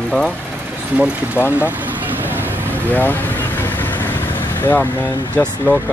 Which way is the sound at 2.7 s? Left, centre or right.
Left.